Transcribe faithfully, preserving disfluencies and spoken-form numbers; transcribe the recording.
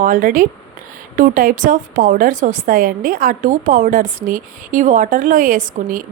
Already two types of powders వస్తాయండి. ఆ two పౌడర్స్ని ఈ వాటర్లో వేసుకుని.